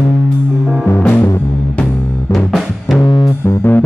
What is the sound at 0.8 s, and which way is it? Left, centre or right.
Music, left.